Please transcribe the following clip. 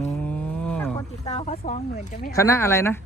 ถ้าคนติดตามเขา20,000จะไม่ คณะอะไรนะ